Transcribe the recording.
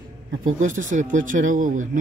¿A poco a este se le puede echar agua, güey? No.